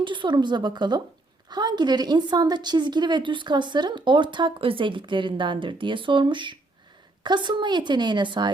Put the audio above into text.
İkinci sorumuza bakalım. Hangileri insanda çizgili ve düz kasların ortak özelliklerindendir diye sormuş. Kasılma yeteneğine sahip.